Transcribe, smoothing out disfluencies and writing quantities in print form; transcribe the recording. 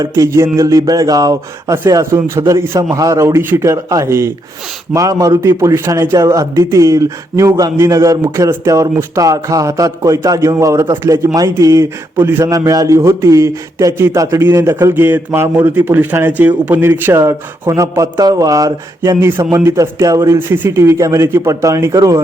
KGN गल्ली, बेळगाव असे असून सदर इसम हा राऊडी शीटर आहे. माळ मारुती पोलीस ठाण्याच्या हद्दीतील न्यू गांधीनगर मुख्य रस्त्यावर मुस्ताक हा हातात कोयता घेऊन वावरत असल्याची माहिती पोलिसांना मिळाली होती. त्याची तातडीने दखल घेत माळमारुती पोलीस ठाण्याचे उपनिरीक्षक होनप्पा तळवार यांनी संबंधित रस्त्यावरील CCTV कॅमेऱ्याची पडताळणी करून.